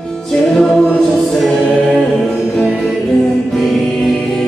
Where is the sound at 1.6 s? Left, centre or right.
Centre.